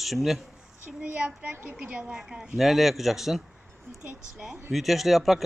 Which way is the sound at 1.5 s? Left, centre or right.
Right.